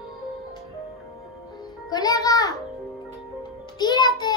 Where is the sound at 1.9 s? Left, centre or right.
Centre.